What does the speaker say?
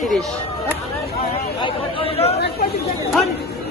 30।